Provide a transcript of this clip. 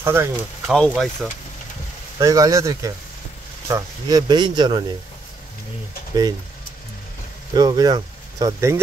사장님 가오가 있어. 자, 이거 알려드릴게요. 자, 이게 메인 전원이에요. 메인. 이거 그냥 저 냉장.